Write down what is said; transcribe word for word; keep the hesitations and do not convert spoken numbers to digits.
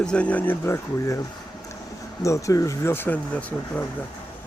Jedzenia nie brakuje. No to już wiosenne są, prawda?